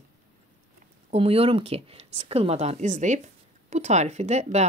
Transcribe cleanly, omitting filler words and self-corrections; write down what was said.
Umuyorum ki sıkılmadan izleyip bu tarifi de beğenmişsinizdir.